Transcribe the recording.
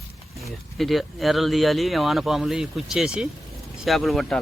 ఇటు ఎర్రలు తీయాలి, వానపాములు ఇవి కుచ్చేసి చేపలు పట్టాలి.